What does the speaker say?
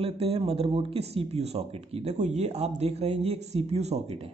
लेते हैं मदरबोर्ड की CPU socket की। देखो ये आप देख रहे हैं, ये एक CPU socket है।